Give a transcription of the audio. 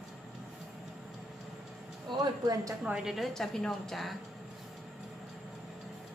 โอ้ย เปื้อนจักหน่อยเด้อจ้าพี่น้องจ๋า